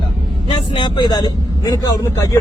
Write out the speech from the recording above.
ഞാൻ സ്നാപ്പ് ചെയ്താല് നിനക്ക് അവിടുന്ന് കൈ.